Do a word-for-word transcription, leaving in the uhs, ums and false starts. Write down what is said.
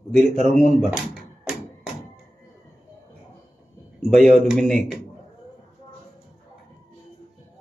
Dili tarungon ba? Bayaw Dominic.